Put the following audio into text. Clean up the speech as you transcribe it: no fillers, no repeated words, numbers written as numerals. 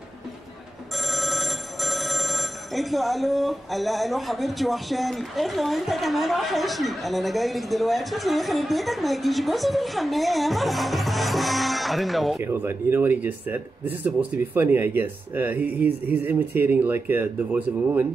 قالت له الو، قال لها الو حبيبتي وحشاني. قالت له انت كمان وحشني. قال أنا جاي لك دلوقتي. قالت له يخرب بيتك ما يجيش جوزي في الحمام. I didn't know what Okay, hold on. You know what he just said? This is supposed to be funny, I guess. He's imitating like the voice of a woman.